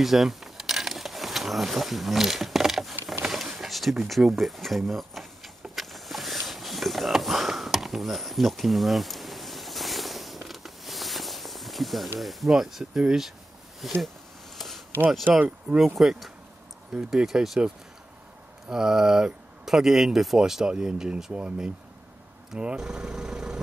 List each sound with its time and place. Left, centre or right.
0.0 s a sound: centre
12.2 s speech: centre
15.2 s speech: right
16.0 s speech: centre
18.7 s speech: centre